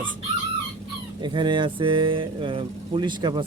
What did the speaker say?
এখানে আছে police cup.